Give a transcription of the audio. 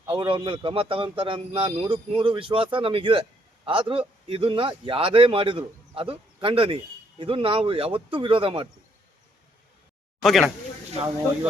ಅವ್ರ ಮೇಲೆ ಕ್ರಮ ತಗೊಂತಾರೆ ಅನ್ನೋ 100ಕ್ಕೆ 100 ವಿಶ್ವಾಸ ನಮಗಿದೆ. ಆದರೂ ಇದನ್ನ ಯಾರೇ ಮಾಡಿದ್ರು ಅದು ಖಂಡನೀಯ. ಇದು ನಾವು ಯಾವತ್ತೂ ವಿರೋಧ ಮಾಡ್ತೀವಿ. ಓಕೆ ಅಣ್ಣ. ನಾವು.